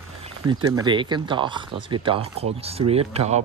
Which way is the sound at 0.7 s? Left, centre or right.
Centre.